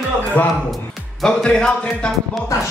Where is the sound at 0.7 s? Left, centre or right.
Centre.